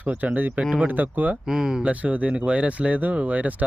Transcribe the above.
చేసుకోవచ్చండి. ఇది పెట్టుబడి తక్కువ, ప్లస్ దీనికి వైరస్ లేదు, వైరస్.